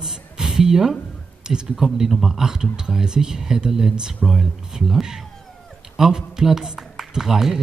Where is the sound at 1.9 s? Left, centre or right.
Centre.